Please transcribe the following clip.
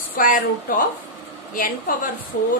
Square root of n power 4.